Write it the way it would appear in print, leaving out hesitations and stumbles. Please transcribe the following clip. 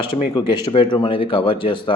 First మీకు guest bedroom అనేది cover చేస్తాను.